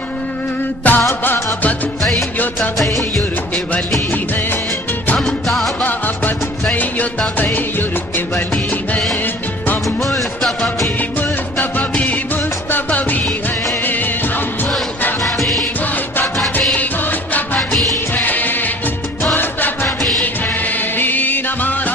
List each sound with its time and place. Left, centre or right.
0.8 s music of bollywood: left
1.2 s music: left
5.2 s music: centre
5.8 s music: left
11.0 s music: left
18.1 s music: left
21.0 s music: left